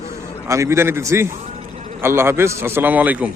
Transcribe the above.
আমি বিদায় নিতেছি। আল্লাহ হাফেজ, আসসালামু আলাইকুম।